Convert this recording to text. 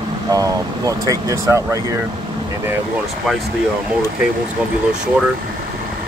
We're gonna take this out right here, and then we're gonna splice the motor cable. It's gonna be a little shorter.